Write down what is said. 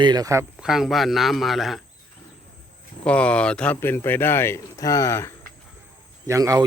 นี่แหละครับ ข้างบ้านน้ำมาแล้วฮะ ก็ถ้าเป็นไปได้ถ้า ยังเอา